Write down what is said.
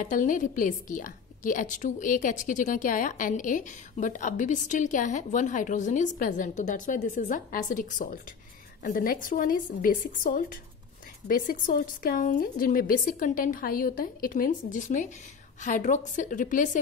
Metal ने replace किया कि H2, एक H की जगह क्या आया Na, but अभी भी स्टिल क्या है, one hydrogen is present, तो that's why this is a acidic salt. And the next one is basic salt. Basic salts क्या होंगे, जिनमें basic content high होता है, it means जिसमें हाइड्रोक्सिल